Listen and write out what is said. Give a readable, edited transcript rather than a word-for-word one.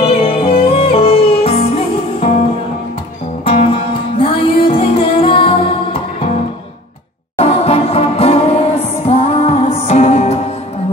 Me. Now you think that I'm Despacito.